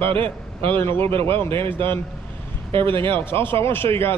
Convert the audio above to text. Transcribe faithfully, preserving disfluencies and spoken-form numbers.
About it. Other than a little bit of welding, Danny's done everything else. Also, I wanna show you guys.